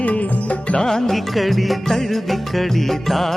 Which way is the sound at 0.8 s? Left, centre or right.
Centre.